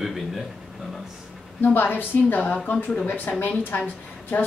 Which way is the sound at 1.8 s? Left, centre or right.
Left.